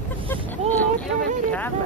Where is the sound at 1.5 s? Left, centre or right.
Centre.